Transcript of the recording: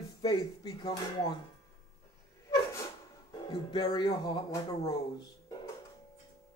Faith become one. You bury your heart like a rose.